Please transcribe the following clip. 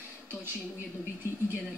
To će im ujedno biti i generalna.